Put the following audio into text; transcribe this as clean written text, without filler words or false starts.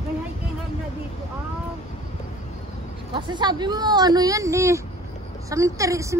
May hiking nga dito ah. Kasi sabi mo, ano yan eh. Cemetery.